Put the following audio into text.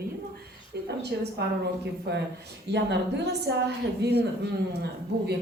І там через пару років я народилася. Він був як.